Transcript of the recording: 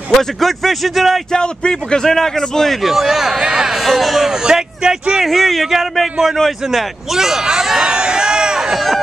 Was it good fishing today? Tell the people, because they're not going to believe you. Oh, yeah. They can't hear you. You got to make more noise than that. Look at that.